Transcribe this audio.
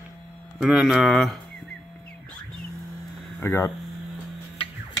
And then I got